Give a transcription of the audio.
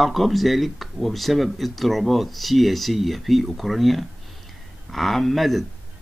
أعقاب ذلك وبسبب اضطرابات سياسية في أوكرانيا، عمدت.